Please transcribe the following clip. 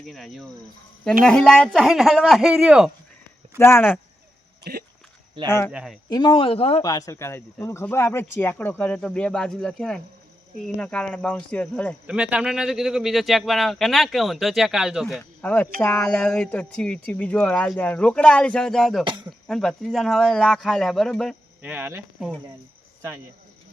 તે નહીં લાયા ચાહીને હલવા હી રહ્યો દાણ. એમાં હું હતું ખબર? પાર્સલ કરાવી દીધા. પેલું ખબર આપણે ચેકડો કરે તો બે બાજુ લખે ને, એના કારણે બાઉન્સ થયો ભલે. તો મેં તમને નતું કીધું કે બીજો ચેક બનાવો કે ના કે હું તો ચેક આલજો કે. હવે ચાલ, હવે તો થયું થયું, બીજો હાલ દે, રોકડા હાલી હવે જવા દો. અને ભત્રીજાને હવે લાખ હાલે, બરોબર? હે હાલે. ચાલે.